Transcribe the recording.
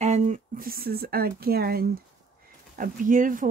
And this is, again, a beautiful